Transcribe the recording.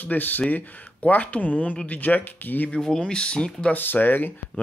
DC, Quarto Mundo, de Jack Kirby, o volume 5 da série.